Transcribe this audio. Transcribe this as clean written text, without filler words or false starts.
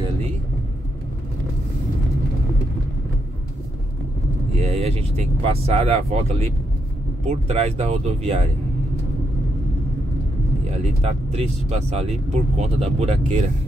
Ali. E aí a gente tem que passar a volta ali por trás da rodoviária. E ali tá triste passar ali por conta da buraqueira.